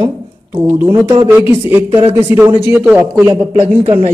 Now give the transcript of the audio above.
तो दोनों तरफ एक तरह के सिरे होने चाहिए। तो आपको यहाँ पर प्लग इन करना है।